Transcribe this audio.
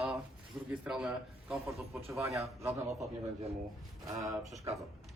A z drugiej strony komfort odpoczywania, żaden opad nie będzie mu przeszkadzał.